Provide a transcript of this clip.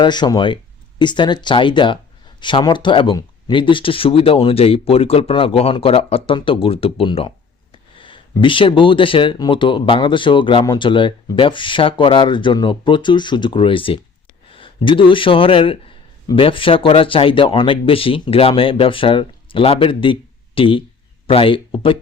সময় স্থানীয় চাহিদা, সামর্থ্য এবং নির্দিষ্ট সুবিধা অনুযায়ী পরিকল্পনা গ্রহণ করা অত্যন্ত গুরুত্বপূর্ণ। বিশ্বের বহু দেশের মতো বাংলাদেশেও গ্রাম অঞ্চলে ব্যবসা করার জন্য প্রচুর সুযোগ রয়েছে। যদিও শহরের ব্যবসা করার চাহিদা অনেক বেশি, গ্রামে ব্যবসার লাভের দিকটি প্রায়।